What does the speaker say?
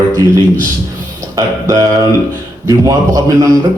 Killings. At gumawa po kami ng